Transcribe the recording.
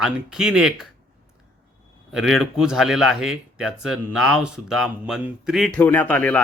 आणखीन एक रेडकू झालेला आहे, त्याचं नावसुद्धा मंत्री ठेवण्यात आलेलं.